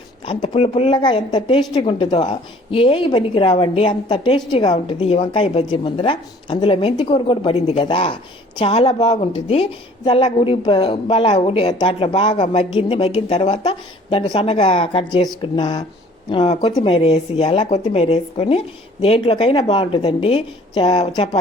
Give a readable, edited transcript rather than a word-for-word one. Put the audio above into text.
అంత పుల్ల పుల్లగా ఎంత టేస్టీగా ఉంటుందో, ఏ పనికి రావండి, అంత టేస్టీగా ఉంటుంది ఈ వంకాయ బజ్జీ ముందర. అందులో మెంతికూర కూడా పడింది కదా, చాలా బాగుంటుంది. ఇది అలాగ ఉడి బాగా ఉడి దాంట్లో బాగా మగ్గింది. మగ్గిన తర్వాత దాంట్లో సన్నగా కట్ చేసుకున్న కొత్తిమీర వేసి, అలా కొత్తిమీర వేసుకొని దేంట్లోకైనా బాగుంటుందండి. చపాతీ.